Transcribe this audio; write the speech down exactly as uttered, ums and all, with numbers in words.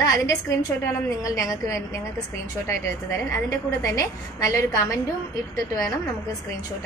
അതിന്റെ സ്ക്രീൻഷോട്ട് വേണം നിങ്ങൾ ഞങ്ങൾക്ക് ഞങ്ങൾക്ക് സ്ക്രീൻഷോട്ടായിട്ട് എടുത്ത് തരാൻ. അതിന്റെ കൂടെ തന്നെ നല്ലൊരു കമൻറ്റും ഇട്ടിട്ട് വേണം നമുക്ക് സ്ക്രീൻഷോട്ട്.